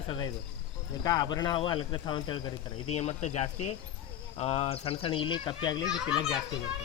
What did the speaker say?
ಅದ ಇದು. ಇದಕ್ಕೆ ಆಭರಣ ಹಾವು, ಅಲಂಕೃತ ಹಾವು ಅಂತೇಳಿ ಕರೀತಾರೆ. ಇದು ಏನು ಮಾಡ್ತದೆ, ಜಾಸ್ತಿ ಸಣ್ಣ ಸಣ್ಣ ಇಲಿ ಕಪ್ಪೆ ಆಗಲಿ ಇದು ತಿನ್ನಕ್ಕೆ ಜಾಸ್ತಿ ಬರ್ತದೆ.